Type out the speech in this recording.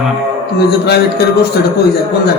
তুমি যে প্রাইভেট কারে বসছো, এটা কই যায়, কোন জায়গায়?